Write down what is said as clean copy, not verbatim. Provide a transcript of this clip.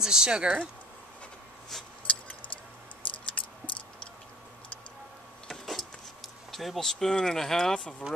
Of sugar. Tablespoon and a half of